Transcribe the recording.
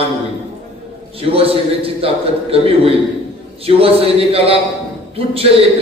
होईल, शिवसेनेची ताकद कमी होईल, शिवसैनिकाला तुच्छ एक.